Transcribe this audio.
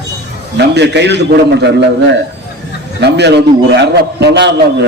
நம்பியார் கையெழுத்து போட மாட்டார்ல அவரு. நம்பியார் வந்து ஒரு அரை பலா.